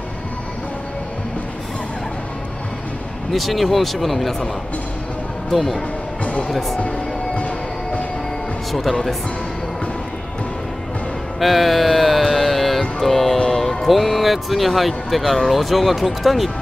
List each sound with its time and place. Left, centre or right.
3.3 s speech: centre
5.5 s speech: centre
7.3 s music: left
11.3 s music: centre
13.8 s speech: centre